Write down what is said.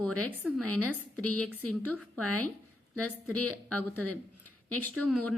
4x minus 3x into 5 plus 3 ಆಗುತ್ತದೆ. Next ಮೂರು.